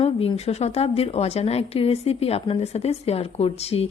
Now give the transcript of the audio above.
বিংশ শতাব্দীর অজানা একটি রেসিপি আপনাদের সাথে শেয়ার করছি।